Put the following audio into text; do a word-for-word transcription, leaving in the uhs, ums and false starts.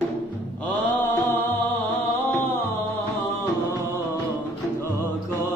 Ah.